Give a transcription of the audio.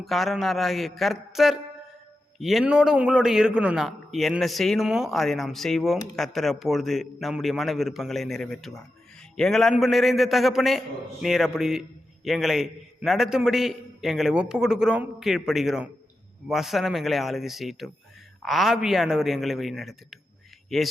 காரணராகிய கர்த்தர் என்னோடு உங்களோடு இருக்கணும்னா என்ன செய்யணுமோ அதை நாம் செய்வோம். கர்த்தர் அப்பொழுது நம்முடைய மன விருப்பங்களை நிறைவேற்றுவார். எங்கள் அன்பு நிறைந்த தகப்பனே, நீர் அப்படி எங்களை நடத்தும்படி எங்களை ஒப்பு கொடுக்கிறோம், கீழ்ப்படுகிறோம். வசனம் எங்களை ஆளுகை செய்யட்டும். ஆவியானவர் எங்களை வழி நடத்தட்டும்.